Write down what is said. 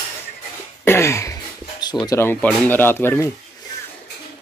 सोच रहा हूँ पढ़ूंगा रात भर में।